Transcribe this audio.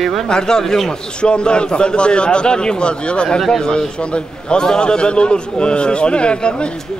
Erdal Yılmaz. Şu anda belli değil. Erdal Yılmaz. Diyorlar ama şu anda Hastanede belli olur Ali Bey.